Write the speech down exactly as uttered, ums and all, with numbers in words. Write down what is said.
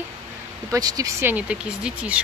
И почти все они такие с детишками.